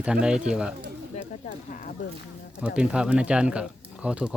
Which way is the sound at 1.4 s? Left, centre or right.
Left.